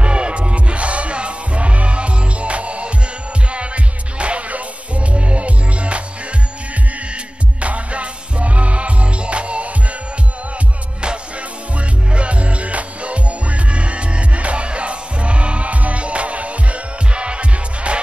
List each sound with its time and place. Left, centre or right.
0.0 s music: right
7.6 s music: right
12.1 s music: right